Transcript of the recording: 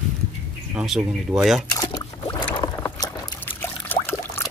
Langsung ini dua ya.